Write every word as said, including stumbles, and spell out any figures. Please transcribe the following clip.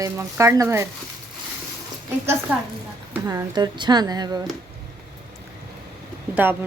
मग काढ ना बाहेर. एकच काढून दाखव. हां, तर छान आहे बघा, दाबून.